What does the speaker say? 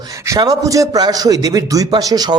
শ্যামা পুজোয় প্রায়শই দেবীর দুই পাশে।